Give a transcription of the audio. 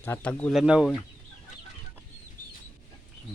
Tatag-ulan na ho eh.